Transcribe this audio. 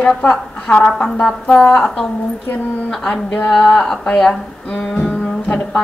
Pak, harapan Bapak atau mungkin ada apa ya, ke depan.